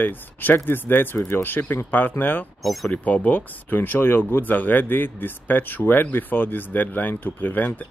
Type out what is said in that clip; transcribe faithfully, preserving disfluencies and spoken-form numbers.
Check these dates with your shipping partner, hopefully ProBooks, to ensure your goods are ready. Dispatch well before this deadline to prevent